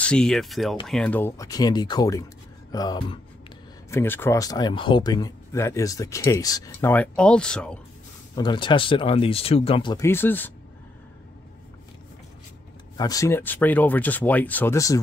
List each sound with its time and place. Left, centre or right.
0.0 s speech: centre
8.4 s speech: left
12.9 s speech: centre